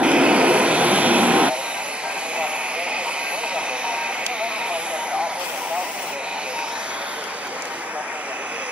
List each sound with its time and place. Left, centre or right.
0.0 s vehicle: right